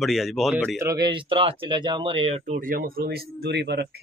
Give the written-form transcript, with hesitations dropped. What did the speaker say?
बढ़िया जी, बहुत बढ़िया। इस तरह के इस तरह चला जा हमारे टूट जा मशरूम, इस दूरी पर रखे।